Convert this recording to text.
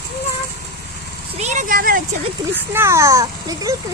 ஸ்ரீரஜா தான் வச்சது கிருஷ்ணா, லிட்டில்.